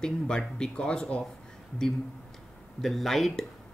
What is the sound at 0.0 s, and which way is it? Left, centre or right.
Speech, centre.